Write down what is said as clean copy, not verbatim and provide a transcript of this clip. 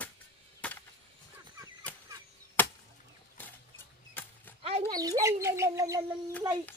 Ai nhận lây lây lây lây lây lây.